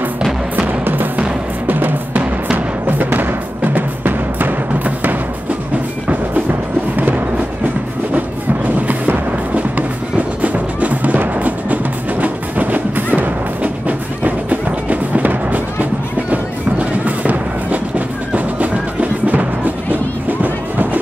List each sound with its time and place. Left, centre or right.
0.7 s music: right
8.8 s music: right